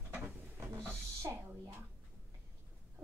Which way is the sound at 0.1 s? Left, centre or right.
Right.